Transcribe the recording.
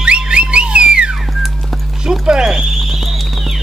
Super!